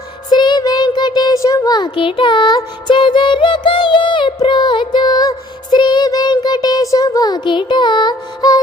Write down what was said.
శ్రీ వెంకటేశు వాకిట చెదరక ఏ ప్రోదు, శ్రీ వెంకటేశు వాకిట.